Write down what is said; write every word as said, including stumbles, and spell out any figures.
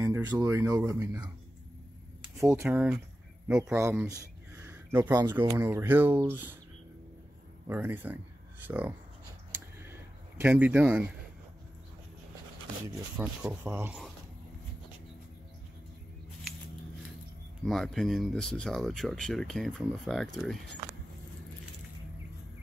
And there's literally no rubbing now. Full turn, no problems. No problems going over hills or anything. So, can be done. I'll give you a front profile. In my opinion, this is how the truck should have came from the factory.